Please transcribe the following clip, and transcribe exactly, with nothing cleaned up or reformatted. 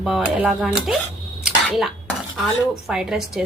ఎలాగంటే ఇలా ఆలు ఫ్రైడ్ రైస్.